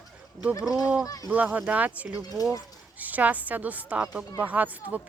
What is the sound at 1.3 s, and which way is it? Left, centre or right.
Speech, right.